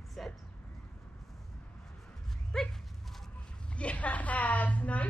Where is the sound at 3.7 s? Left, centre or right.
Left.